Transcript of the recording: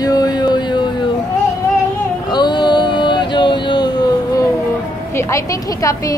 Yo, yo, yo, yo. Oh, yo, yo, yo, yo. I think he copying.